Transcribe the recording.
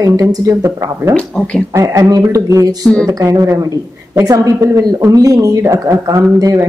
Intensity of the problem, Okay. I'm able to gauge the kind of remedy. Like some people will only need a Kamdev.